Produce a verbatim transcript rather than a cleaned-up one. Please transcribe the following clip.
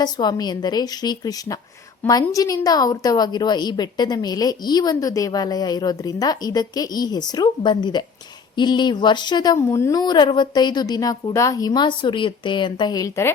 ಸ್ವಾಮಿ ಎಂದರೆ ಶ್ರೀಕೃಷ್ಣ. ಮಂಜಿನಿಂದ ಆವೃತವಾಗಿರುವ ಈ ಬೆಟ್ಟದ ಮೇಲೆ ಈ ಒಂದು ದೇವಾಲಯ ಇರೋದ್ರಿಂದ ಇದಕ್ಕೆ ಈ ಹೆಸರು ಬಂದಿದೆ. ಇಲ್ಲಿ ವರ್ಷದ ಮುನ್ನೂರ ಅರವತ್ತೈದು ದಿನ ಕೂಡ ಹಿಮ ಸುರಿಯುತ್ತೆ ಅಂತ ಹೇಳ್ತಾರೆ.